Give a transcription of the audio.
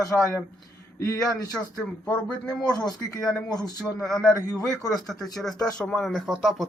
Заряджає. І я нічого з цим поробити не можу, оскільки я не можу всю енергію використати через те, що в мене не хватає.